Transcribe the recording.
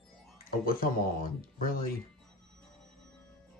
Oh, well, come on. Really?